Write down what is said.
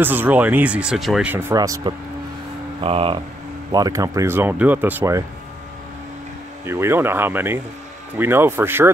This is really an easy situation for us, but a lot of companies don't do it this way. We don't know how many. We know for sure.